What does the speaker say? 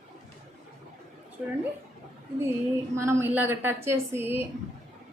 చూడండి, ఇది మనం ఇలాగ టచ్ చేసి.